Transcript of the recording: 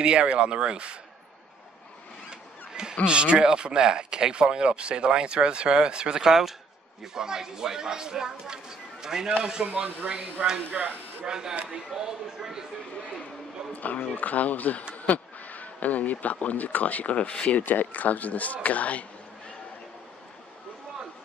The aerial on the roof. Straight up from there. Keep following it up. See the line through the cloud? You've gone like way past it. I know someone's ringing Grandad. They always ring as soon as they leave. Arrow cloud. And then your black ones, of course, you've got a few dirty clouds in the sky.